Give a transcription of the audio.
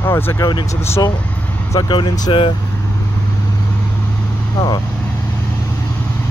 Oh, is that going into the salt? Is that going into... Oh.